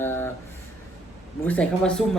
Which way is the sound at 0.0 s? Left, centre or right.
Centre.